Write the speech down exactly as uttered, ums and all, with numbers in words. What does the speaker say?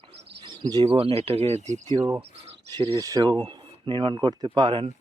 জীবন এটাকে দ্বিতীয় সিরিজেও নির্মাণ করতে পারেন।